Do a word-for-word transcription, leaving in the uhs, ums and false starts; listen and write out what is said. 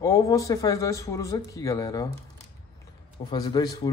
Ou você faz dois furos aqui, galera, ó. Vou fazer dois furos.